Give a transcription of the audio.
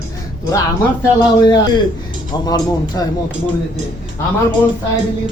তোরা আমার চেলা হইয়া আমার মন চায় মত মরে দে, আমার মন চায়।